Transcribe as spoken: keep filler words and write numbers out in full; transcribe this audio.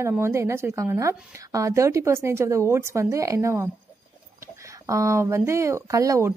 நம்ம வந்து என்ன சொல்லியிருக்காங்கன்னா thirty percentage of the oats வந்து என்னவா வந்து கடல ஓட்டு.